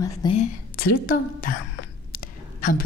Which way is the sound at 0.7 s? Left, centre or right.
Left.